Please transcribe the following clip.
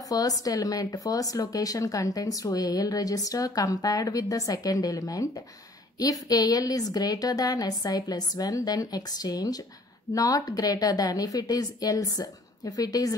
First element, first location contents to AL register compared with the second element. If AL is greater than SI plus 1, then exchange. Not greater than, if it is else, if it is